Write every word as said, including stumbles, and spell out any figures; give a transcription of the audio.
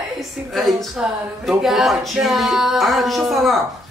É isso então, É isso. cara. Então Obrigada. Compartilhe. Ah, deixa eu falar.